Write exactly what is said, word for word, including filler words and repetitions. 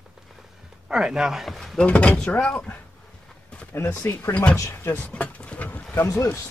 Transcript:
All right, now those bolts are out, and the seat pretty much just comes loose.